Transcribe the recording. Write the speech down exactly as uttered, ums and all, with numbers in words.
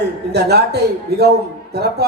இந்த நாட்டை மிகவும் சிறப்பாக.